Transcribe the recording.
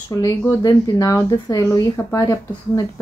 Λίγο, δεν πεινάω, δεν θέλω. Είχα πάρει από το Foodnet.